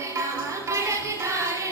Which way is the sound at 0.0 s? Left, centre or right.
Right.